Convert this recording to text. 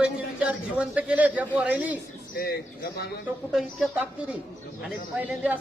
विचार जिवंत केले त्या पोरांनी. कुठं कुठं इतक्या ताकदीने आणि पहिल्यांदा.